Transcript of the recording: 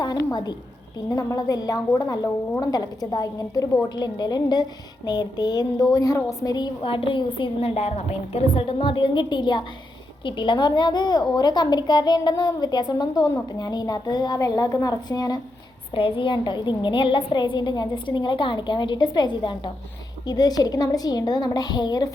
സാധനം മതി. പിന്നെ നമ്മളതെല്ലാം കൂടെ നല്ലോണം തിളപ്പിച്ചതാ. ഇങ്ങനത്തെ ഒരു ബോട്ടിൽ എന്റെ കയ്യിലുണ്ട്. നേരത്തെ എന്തോ ഞാൻ Rosemary water use ചെയ്തിട്ടുണ്ടായിരുന്നു. അപ്പോൾ എനിക്ക് റിസൾട്ടൊന്നും അധികം കിട്ടിയില്ല എന്ന് പറഞ്ഞാൽ അത് ഓരോ കമ്പനിക്കാരുടെ ഉണ്ടെന്ന് വ്യത്യാസം ഉണ്ടെന്ന് തോന്നുന്നു. അപ്പോൾ ഞാൻ ഇതിനകത്ത് ആ വെള്ളമൊക്കെ നിറച്ച് ഞാൻ സ്പ്രേ ചെയ്യാൻ കേട്ടോ. ഇതിങ്ങനെയല്ല സ്പ്രേ ചെയ്യേണ്ടത്, ഞാൻ ജസ്റ്റ് നിങ്ങളെ കാണിക്കാൻ വേണ്ടിയിട്ട് സ്പ്രേ ചെയ്തതാണ് കേട്ടോ. ഇത് ശരിക്കും നമ്മൾ ചെയ്യേണ്ടത് നമ്മുടെ ഹെയർ.